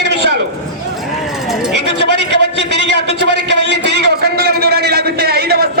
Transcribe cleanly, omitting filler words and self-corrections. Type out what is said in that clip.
నిమిషాలు. ఇటు చివరికి వచ్చి తిరిగి అటు చివరికి వెళ్ళి తిరిగి ఒక అంగుళం దూరాన్ని లాగితే 5వ.